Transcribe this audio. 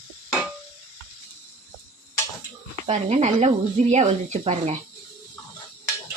பாருங்கள், நல்லா உதிரியாக வந்துச்சு பாருங்கள்.